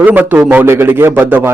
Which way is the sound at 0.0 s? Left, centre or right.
Right.